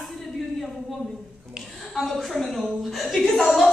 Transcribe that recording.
See the beauty of a woman. Come on. I'm a criminal because I love.